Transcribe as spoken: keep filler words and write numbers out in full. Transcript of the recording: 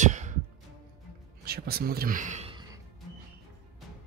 Сейчас посмотрим.